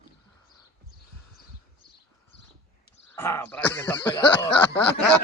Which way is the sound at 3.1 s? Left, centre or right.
Centre.